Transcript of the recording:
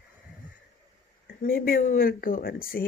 Maybe we will go and see.